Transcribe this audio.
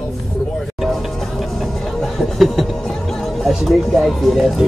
Goedemorgen. Als je nu kijkt hier,